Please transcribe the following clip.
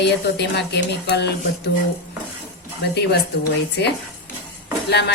તો તેમાં કેમિકલ બધી વસ્તુ હોય છે, એટલા.